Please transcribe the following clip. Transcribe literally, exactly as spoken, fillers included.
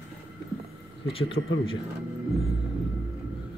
Se c'è troppa luce.